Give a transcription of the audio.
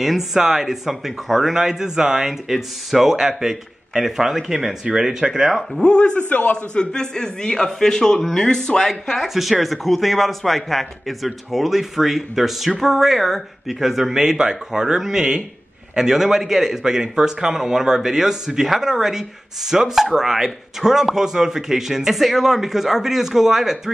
Inside is something Carter and I designed. It's so epic. And it finally came in, so you ready to check it out? Woo, this is so awesome. So this is the official new swag pack. So Sharers, the cool thing about a swag pack is they're totally free. They're super rare because they're made by Carter and me. And the only way to get it is by getting first comment on one of our videos. So if you haven't already, subscribe, turn on post notifications, and set your alarm because our videos go live at 3